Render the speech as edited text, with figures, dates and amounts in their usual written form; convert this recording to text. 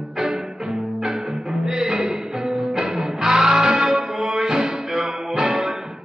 Hey, I push the wood.